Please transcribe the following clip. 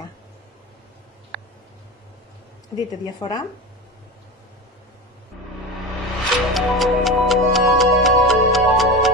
Δείτε διαφορά.